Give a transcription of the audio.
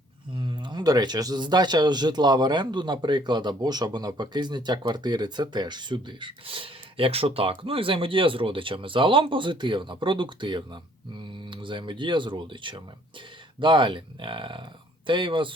Ну, до речі, здача житла в оренду, наприклад, або навпаки, зняття квартири, це теж сюди ж. Якщо так. Ну і взаємодія з родичами. Загалом позитивна, продуктивна. Взаємодія з родичами. Далі. Тейвас.